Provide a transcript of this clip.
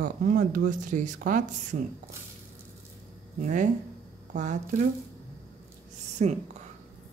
Ó, 1, 2, 3, 4, 5, né? 4, 5.